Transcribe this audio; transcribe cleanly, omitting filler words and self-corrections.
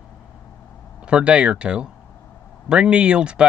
for a day or two. Bring the eels back.